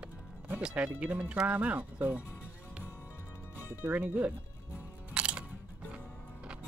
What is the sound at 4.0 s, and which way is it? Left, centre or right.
Speech, right.